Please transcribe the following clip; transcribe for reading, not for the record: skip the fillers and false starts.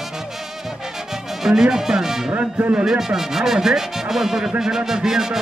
Liapan, Rancho Loliapan, aguas, aguas porque están jalando al siguiente.